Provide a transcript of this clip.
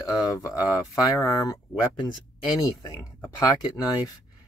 Of firearm, weapons, anything, a pocket knife.